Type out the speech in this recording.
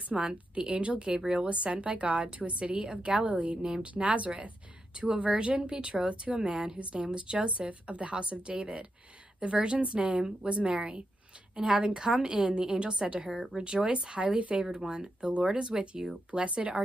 Month, the angel Gabriel was sent by God to a city of Galilee named Nazareth, to a virgin betrothed to a man whose name was Joseph of the house of David. The virgin's name was Mary. And having come in, the angel said to her, "Rejoice, highly favored one, the Lord is with you. Blessed are